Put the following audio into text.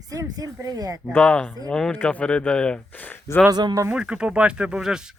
Всім, всім привіт. Да, Всім мамулька привіт. Передає. Зараз вам мамульку побачите, бо вже ж.